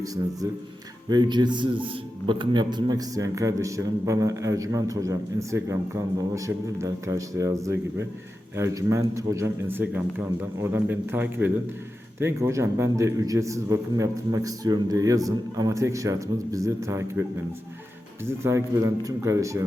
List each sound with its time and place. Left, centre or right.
0.0 s speech: centre
19.0 s speech: centre